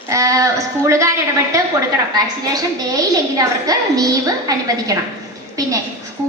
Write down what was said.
സ്കൂളുകാരിടപെട്ട് കൊടുക്കണം. വാക്സിനേഷൻ ഡേയിലെങ്കിലും അവർക്ക് ലീവ് അനുവദിക്കണം. പിന്നെ.